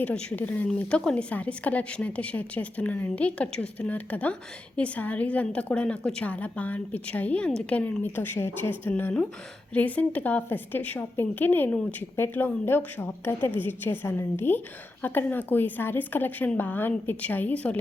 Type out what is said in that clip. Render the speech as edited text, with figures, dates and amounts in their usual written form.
ఈరోజు వీడియోలో నేను మీతో కొన్ని శారీస్ కలెక్షన్ అయితే షేర్ చేస్తున్నానండి. ఇక్కడ చూస్తున్నారు కదా, ఈ శారీస్ అంతా కూడా నాకు చాలా బాగా అనిపించాయి, అందుకే నేను మీతో షేర్ చేస్తున్నాను. రీసెంట్గా ఫెస్టివ్ షాపింగ్కి నేను చిక్పేట్లో ఉండే ఒక షాప్కి అయితే విజిట్ చేశానండి. అక్కడ నాకు ఈ శారీస్ కలెక్షన్ బాగా అనిపించాయి. సో